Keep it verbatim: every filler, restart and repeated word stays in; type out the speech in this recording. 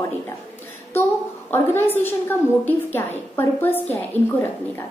Data. तो organisation का motive क्या है, पर्पस क्या है इनको रखने का?